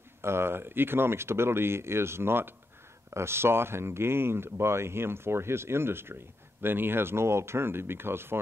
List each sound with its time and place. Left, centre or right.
0.2 s speech: right